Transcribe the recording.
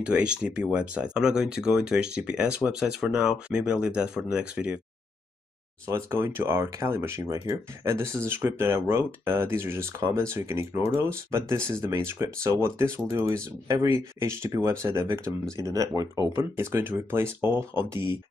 Into HTTP websites. I'm not going to go into HTTPS websites for now. Maybe I'll leave that for the next video. So let's go into our Kali machine right here. And this is the script that I wrote. These are just comments, so you can ignore those. But this is the main script. So what this will do is every HTTP website that victims in the network open, it's going to replace all of the